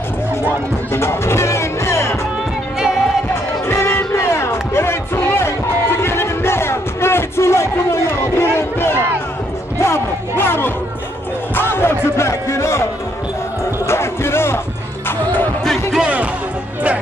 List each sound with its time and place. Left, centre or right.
0.9 s music: left
3.6 s music: left
9.8 s music: left
10.3 s a sound: left
11.5 s music: left
13.8 s music: left
15.0 s music: left
16.0 s music: right